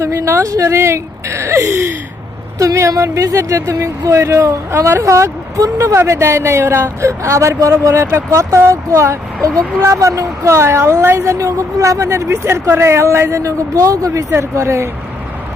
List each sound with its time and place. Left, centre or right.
0.0 s speech: right
4.7 s speech: right
6.1 s speech: right
7.0 s speech: right
8.7 s speech: right
11.2 s speech: right